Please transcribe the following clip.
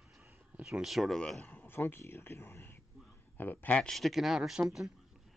This one's sort of a funky looking one. Have a patch sticking out or something.